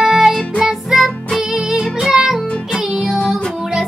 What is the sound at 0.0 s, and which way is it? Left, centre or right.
Music, centre.